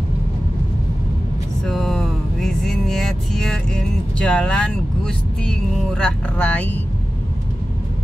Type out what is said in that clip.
So, wir sind jetzt hier in Jalan Gusti Ngurah Rai.